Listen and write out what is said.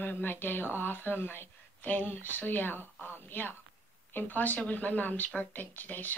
My day off and my thing. So yeah, yeah. And plus it was my mom's birthday today, so.